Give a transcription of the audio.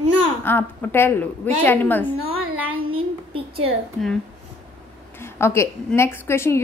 No. Tell which animals? No lion in picture. Okay, next question.